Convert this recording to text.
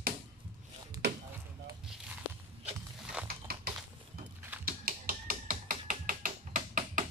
(no speech)